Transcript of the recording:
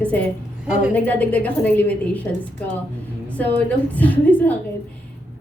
Kasi nagdadagdag ako ng limitations ko. So, nung sabi sa akin,